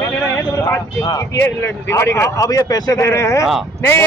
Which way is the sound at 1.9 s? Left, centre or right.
Left.